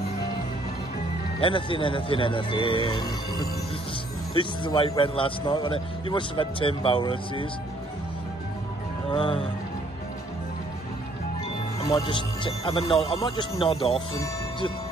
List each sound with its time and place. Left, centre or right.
1.4 s a man's voice: centre
9.1 s a man's voice: centre
11.8 s a man's voice: centre